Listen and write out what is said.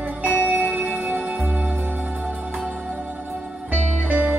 (no speech)